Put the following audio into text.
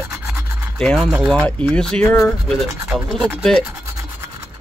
Down a lot easier with a little bit.